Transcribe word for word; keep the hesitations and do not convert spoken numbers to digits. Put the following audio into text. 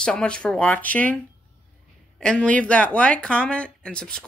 So much for watching. And leave that like, comment, and subscribe.